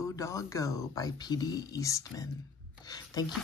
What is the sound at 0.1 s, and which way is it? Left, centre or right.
Speech, centre.